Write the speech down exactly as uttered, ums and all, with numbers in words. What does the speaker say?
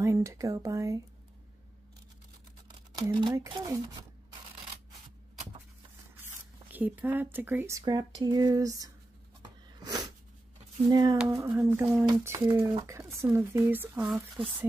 Line to go by in my cutting. Keep that, it's a great scrap to use. Now I'm going to cut some of these off the same.